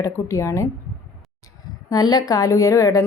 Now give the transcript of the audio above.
കുട്ടിയാണ്. നല്ല കാലുയരും.